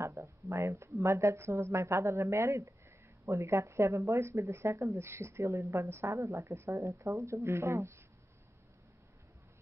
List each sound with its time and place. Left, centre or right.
0.0 s speech: right
1.0 s a woman's voice: right
5.9 s speech: right
7.4 s a woman's voice: right